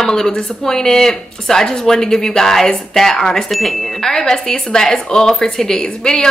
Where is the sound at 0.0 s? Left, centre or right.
Centre.